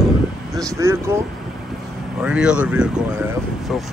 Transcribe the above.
This vehicle or any other vehicle I have, feel free.